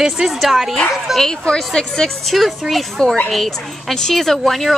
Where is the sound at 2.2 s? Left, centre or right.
Centre.